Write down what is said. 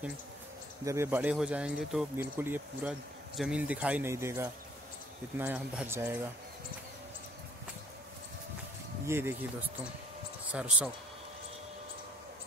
लेकिन जब ये बड़े हो जाएंगे तो बिल्कुल ये पूरा ज़मीन दिखाई नहीं देगा, इतना यहाँ भर जाएगा। ये देखिए दोस्तों सरसों।